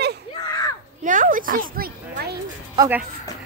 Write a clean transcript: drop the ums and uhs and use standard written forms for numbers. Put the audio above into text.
No, it's just like white. Okay.